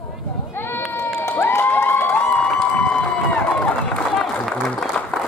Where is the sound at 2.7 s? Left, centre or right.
Left.